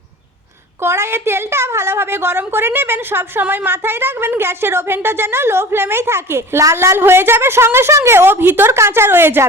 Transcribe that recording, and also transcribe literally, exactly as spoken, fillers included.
কড়াইয়ে তেলটা ভালোভাবে গরম করে নেবেন। সব সময় মাথায় রাখবেন গ্যাসের ওভেনটা যেন লো ফ্লেমেই থাকে। লাল লাল হয়ে যাবে সঙ্গে সঙ্গে ও ভিতর কাঁচা রয়ে যাবে।